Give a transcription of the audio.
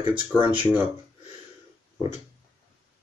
It's crunching up, but.